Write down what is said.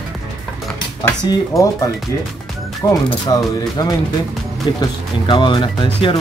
Así, o para el que come un asado directamente. Esto es encabado en asta de ciervo.